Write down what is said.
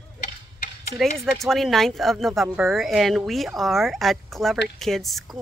Today is the 29th of November and we are at Clever Kids School.